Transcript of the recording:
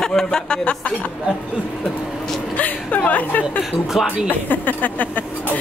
Worry about being a supervisor. Who clock in.